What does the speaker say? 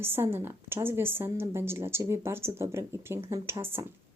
Wiosenna. Czas wiosenny będzie dla Ciebie bardzo dobrym i pięknym czasem.